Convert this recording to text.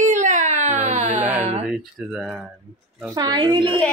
Godzilla has reached the end. Finally.